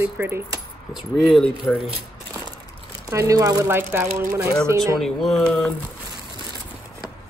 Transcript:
Pretty. It's really pretty. I knew I would like that one when I Forever seen it. 21.